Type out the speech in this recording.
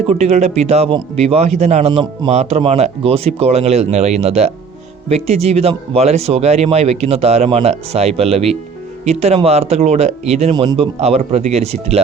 കുട്ടികളുടെ പിതാവും വിവാഹിതനാണെന്നും മാത്രമാണ് ഗോസിപ്പ് കോളങ്ങളിൽ നിറയുന്നത്. വ്യക്തിജീവിതം വളരെ സ്വകാര്യമായി വയ്ക്കുന്ന താരമാണ് സായി പല്ലവി. ഇത്തരം വാർത്തകളോട് ഇതിനു മുൻപും അവർ പ്രതികരിച്ചിട്ടില്ല.